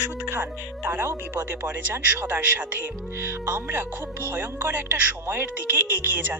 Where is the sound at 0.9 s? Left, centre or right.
Right.